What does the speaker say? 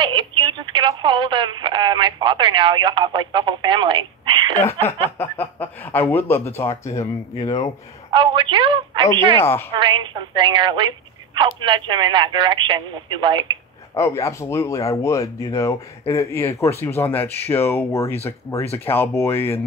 If you just get a hold of my father now, you'll have, like, the whole family. I would love to talk to him, you know. Oh, would you? I'm sure I can arrange something, or at least help nudge him in that direction, if you like. Oh, absolutely, I would, you know. And yeah, of course, he was on that show where he's a cowboy and